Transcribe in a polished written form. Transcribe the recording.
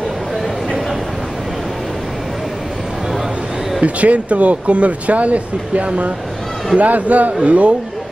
Il centro commerciale si chiama Plaza Low.